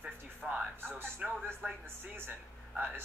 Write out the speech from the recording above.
55. So snow this late in the season is